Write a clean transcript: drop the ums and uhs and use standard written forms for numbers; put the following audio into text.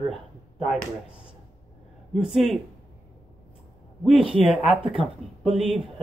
Digress. You see, we here at the company believe